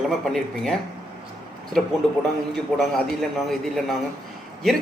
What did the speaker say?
எல்லாமே பண்ணியிருப்பீங்க. சில பூண்டு போட்டாங்க, இஞ்சி போட்டாங்க, அது இல்லைன்னாங்க, இது இல்லைன்னாங்க.